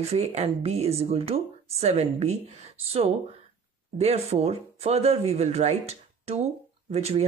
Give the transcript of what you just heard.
5a and b is equal to 7b. So therefore further we will write 2, which we